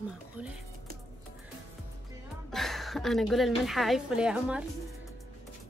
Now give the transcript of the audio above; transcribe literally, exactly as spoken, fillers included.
معقولة؟ أنا أقول الملحة عيفوا لي عمر.